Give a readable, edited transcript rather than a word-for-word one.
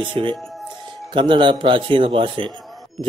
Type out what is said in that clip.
ಕನ್ನಡ ಪ್ರಾಚೀನ ಭಾಷೆ.